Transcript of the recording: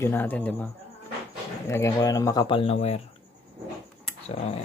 Natin, di ba? Lagyan ko na ng makapal na wire. So,